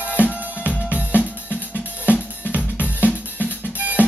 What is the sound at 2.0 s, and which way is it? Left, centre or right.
Drum, right.